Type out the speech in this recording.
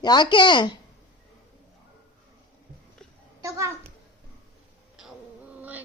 ಯಾಕೆ? ತಗೋ.